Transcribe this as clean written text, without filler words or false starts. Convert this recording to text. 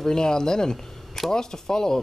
Every now and then and tries to follow.